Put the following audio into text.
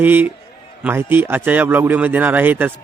ही माहिती आजच्या या ब्लॉग व्हिडिओमध्ये देणार आहे. तर.